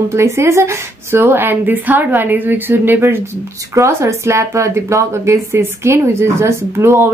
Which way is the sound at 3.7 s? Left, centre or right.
Right.